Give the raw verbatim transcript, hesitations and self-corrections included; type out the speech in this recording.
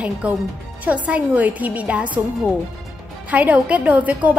Thành công, chọn sai người thì bị đá xuống hồ. Thái đầu kết đôi với cô.